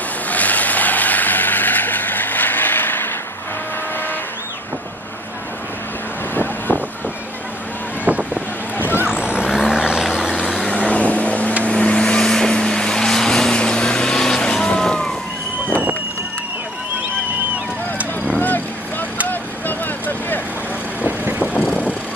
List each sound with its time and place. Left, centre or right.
0.3 s vehicle: left
6.3 s vehicle: left
8.0 s boat: right
9.0 s vehicle: centre
10.7 s vehicle: left
18.4 s vehicle: left